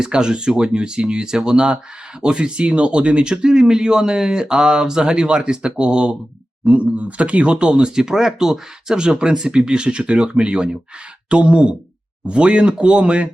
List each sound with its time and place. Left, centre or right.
0.0 s speech: centre